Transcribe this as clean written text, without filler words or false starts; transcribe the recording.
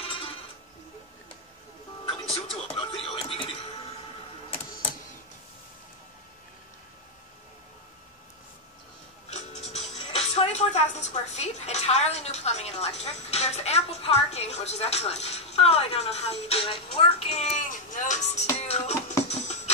Coming soon to open on video and DVD. It's 24,000 square feet, entirely new plumbing and electric. There's ample parking, which is excellent. Oh, I don't know how you do it. Working and those two.